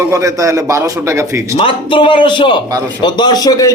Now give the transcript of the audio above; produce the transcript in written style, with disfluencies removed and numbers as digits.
করে তাহলে 1200 টাকা ফিক্সড। মাত্র 1200। 1200। তো দর্শক, এই